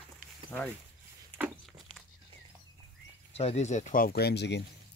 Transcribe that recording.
Alrighty. So there's our 12 grams again.